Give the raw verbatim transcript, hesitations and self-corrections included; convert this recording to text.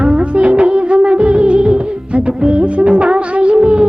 ஆசை மேகமடி அது பேசும் பாஷையிலே.